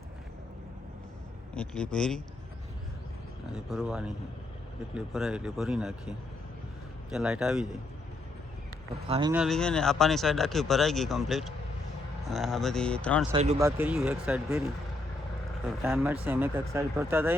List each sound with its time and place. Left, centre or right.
1.5 s speech: centre
3.7 s speech: centre
9.0 s speech: centre
9.3 s speech: centre
13.3 s speech: right
13.6 s speech: centre
15.8 s speech: centre